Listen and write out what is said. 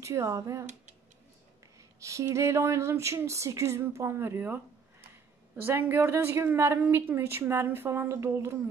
Bitiyor abi. Hileyle oynadığım için 800.000 puan veriyor. Zaten gördüğünüz gibi mermi bitmiyor. Hiç mermi falan da doldurmuyor.